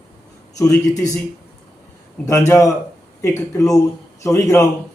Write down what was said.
چوری کیتی سی۔ گانجا 1 کلو 24 گرام۔